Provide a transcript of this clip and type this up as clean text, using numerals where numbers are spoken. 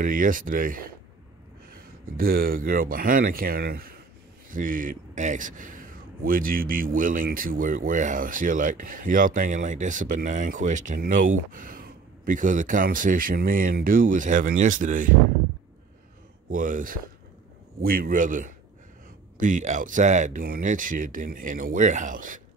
Yesterday, the girl behind the counter, she asked, would you be willing to work warehouse? You're like, y'all thinking like that's a benign question. No, because the conversation me and dude was having yesterday was we'd rather be outside doing that shit than in a warehouse.